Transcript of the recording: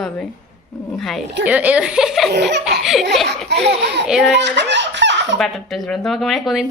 হবে। হাই, এভাবে বলে বাটার টোস্ট বানানো। তোমাকে মানে কোনদিন।